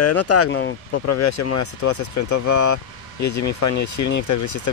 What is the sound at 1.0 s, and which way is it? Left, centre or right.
Speech, left.